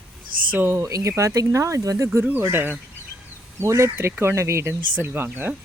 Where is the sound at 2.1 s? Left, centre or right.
Right.